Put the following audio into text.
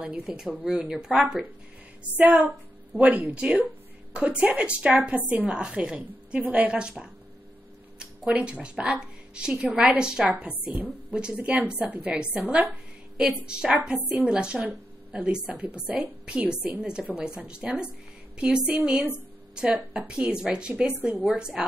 And you think he'll ruin your property. So, what do you do? Kotevet shtar pasim la'achirim. Divrei Rashbag. According to Rashbag, she can write a shtar pasim, which is again something very similar. It's shtar pasim milashon, at least some people say, piyusim. There's different ways to understand this. Piyusim means to appease, right? She basically works out